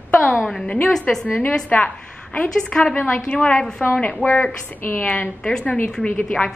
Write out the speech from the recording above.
phone and the newest this and the newest that. I had just kind of been like, you know what, I have a phone, it works, and there's no need for me to get the iPhone.